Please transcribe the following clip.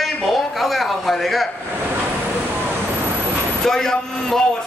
摸狗嘅行為嚟嘅，在任何。